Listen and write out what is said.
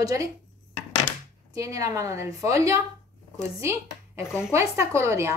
Appoggiali. Tieni la mano nel foglio, così, e con questa coloriamo.